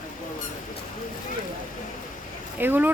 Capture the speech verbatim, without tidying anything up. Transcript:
এগুলো।